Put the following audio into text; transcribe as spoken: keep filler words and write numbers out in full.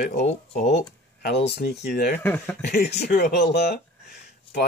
Oh, oh, had a little sneaky there. Acerola.